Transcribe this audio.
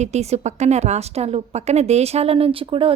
Cities, పక్కన రాష్ట్రాలు, పక్కన దేశాల నుంచి కూడా.